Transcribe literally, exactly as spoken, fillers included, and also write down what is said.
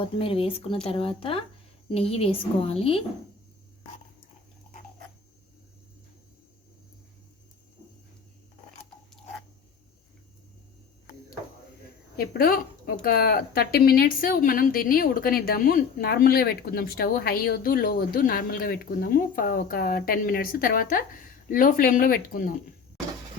కొత్తిమీర వేసుకున్న తర్వాత నెయ్యి వేసుకోవాలి. ఇప్పుడు ఒక థర్టీ మినిట్స్ మనం దీన్ని ఉడకనిద్దాము. నార్మల్గా పెట్టుకుందాం. స్టవ్ హై వద్దు, లో వద్దు, నార్మల్గా పెట్టుకుందాము. ఒక టెన్ మినిట్స్ తర్వాత లో ఫ్లేమ్లో పెట్టుకుందాం.